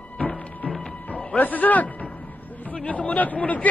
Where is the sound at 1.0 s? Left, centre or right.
Left.